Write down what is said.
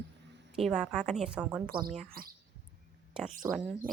ที่ว่าพากันเฮ็ดสองคนผัวเมียค่ะ จัดสวนใน